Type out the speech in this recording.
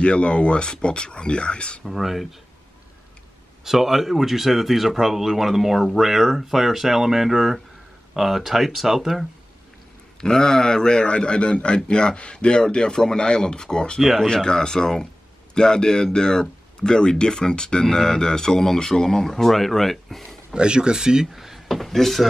Yellow spots around the eyes. Right. So would you say that these are probably one of the more rare fire salamander types out there? Rare. Yeah, they are from an island, of course, Corsica. So yeah, they're very different than the Salamandra salamandra. Right, right. As you can see, this.